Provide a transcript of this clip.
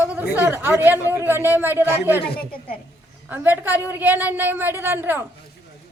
ಹೋಗುದ್ರು sir. ಅವ್ರ ಏನ್ ಇವ್ರಿಗೆ ಅನ್ಯಾಯ ಮಾಡಿದ ಹೇಳಿ. ಅಂಬೇಡ್ಕರ್ ಇವ್ರಿಗೆ ಏನ್ ಅನ್ಯಾಯ ಮಾಡಿದನ್ರಿ ಅವ್ನು?